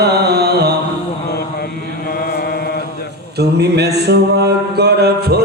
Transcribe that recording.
তুমি মেসওয়াক করা।